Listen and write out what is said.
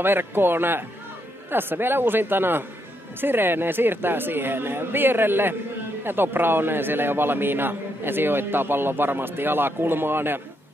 Verkkoon. Tässä vielä uusintana Sirene siirtää siihen vierelle ja Topra on siellä jo valmiina ja sijoittaa pallon varmasti alakulmaan.